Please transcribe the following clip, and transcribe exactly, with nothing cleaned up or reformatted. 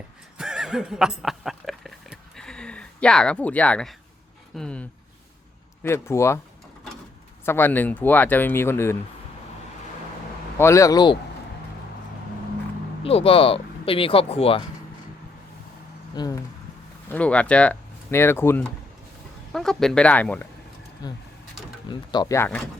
ยากนะพูดยากนะ อืม เลือกผัว สักวันหนึ่งผัวอาจจะไม่มีคนอื่น พอเลือกลูก ลูกก็ไปมีครอบครัว อืม ลูกอาจจะเนรคุณ มันก็เป็นไปได้หมดอะอืม มันตอบยากนะ